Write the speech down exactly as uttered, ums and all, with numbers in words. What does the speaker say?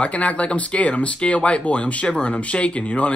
I can act like I'm scared. I'm a scared white boy. I'm shivering. I'm shaking. You know what I